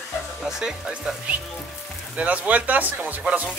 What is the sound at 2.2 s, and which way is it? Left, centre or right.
Speech, right.